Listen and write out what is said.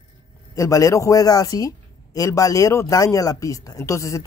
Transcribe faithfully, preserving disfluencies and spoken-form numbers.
El valero juega así, el valero daña la pista. Entonces,